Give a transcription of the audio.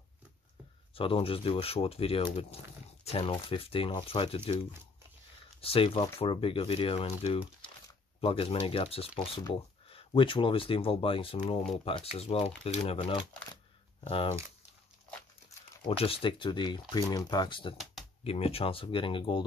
So I don't just do a short video with 10 or 15. I'll try to save up for a bigger video and do plug as many gaps as possible, which will obviously involve buying some normal packs as well, because you never know. Or just stick to the premium packs that give me a chance of getting a gold.